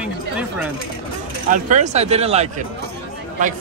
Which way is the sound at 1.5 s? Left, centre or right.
Centre.